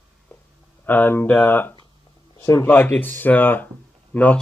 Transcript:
And seems like it's not